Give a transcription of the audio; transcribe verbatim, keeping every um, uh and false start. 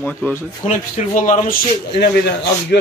Aytib bersak. Knopka telefonlarimiz shu, yana bu yerdan hozir.